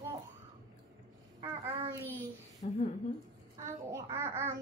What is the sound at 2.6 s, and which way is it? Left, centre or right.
Speech, left.